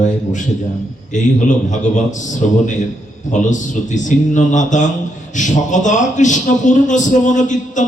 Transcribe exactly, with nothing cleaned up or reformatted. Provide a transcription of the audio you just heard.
বসে যান। এই হলো ভাগবত শ্রবণের ফলশ্রুতি। ছিন্ন নাতাং সকদা কৃষ্ণ পূর্ণ শ্রবণ কীর্তন।